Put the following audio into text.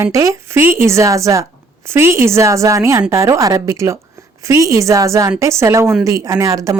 అంటే fee ఇజాజా, fee ఇజాజా అని అంటారు అరబిక్లో. ఫీ ఇజాజా అంటే సెలవు ఉంది అనే అర్థం.